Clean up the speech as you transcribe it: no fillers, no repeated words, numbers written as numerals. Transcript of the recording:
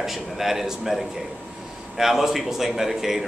And that is Medicaid. Now, most people think Medicaid.